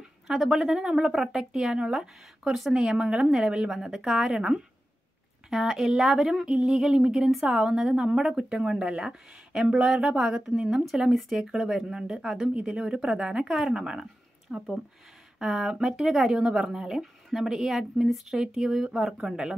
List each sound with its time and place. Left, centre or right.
0.3 s speech: centre
6.5 s a sound: centre
6.9 s speech: centre